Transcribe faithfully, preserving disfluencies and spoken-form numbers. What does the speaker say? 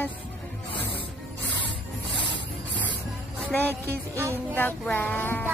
Snake is in the grass.